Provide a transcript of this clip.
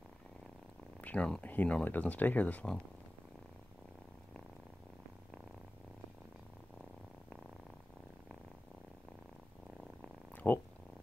He normally doesn't stay here this long. Oh.